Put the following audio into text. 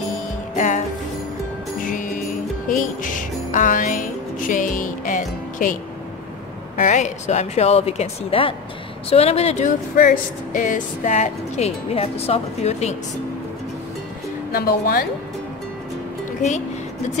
E, F, G, H, I, J, and K. Alright, so I'm sure all of you can see that. So what I'm going to do first is that, okay, we have to solve a few things. Number one, okay, the